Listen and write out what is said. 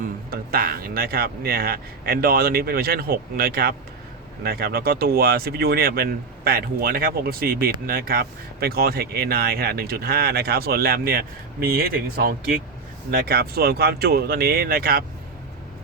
ต่างๆนะครับเนี่ยฮะ Android ตัวนี้เป็นเวอร์ชัน6 นะครับ แล้วก็ตัว CPU เนี่ยเป็น 8 หัวนะครับ 64 บิตนะครับ เป็น Cortex A9 ขนาด 1.5 นะครับ ส่วน RAM เนี่ยมีให้ถึง2 กิกนะครับ ส่วนความจุตัวนี้นะครับ